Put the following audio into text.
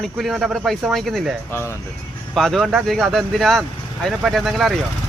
പണിക്കൂലി എന്നിട്ട് അവർ പൈസ വാങ്ങിക്കുന്നില്ലേ? വാങ്ങുന്നുണ്ട്. അപ്പൊ അതുകൊണ്ടാ ചോദിക്കുന്നത്, അതെന്തിനാ, അതിനെപ്പറ്റി എന്തെങ്കിലും അറിയോ?